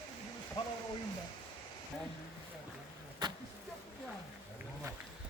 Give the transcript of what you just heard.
Palavra oyun be. Artistlik yaptım yani.